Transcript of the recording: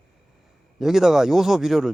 여기다가 요소 비료를.